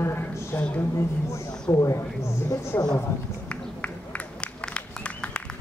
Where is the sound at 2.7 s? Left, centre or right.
Left.